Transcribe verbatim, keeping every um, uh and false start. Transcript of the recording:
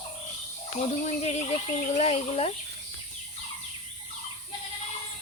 মধুমঞ্জরি যে ফুলগুলা, এগুলা।